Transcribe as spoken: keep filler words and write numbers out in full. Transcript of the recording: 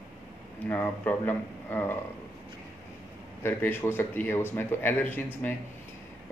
Problem दरपेश हो सकती है उसमें। तो एलर्जेंस में।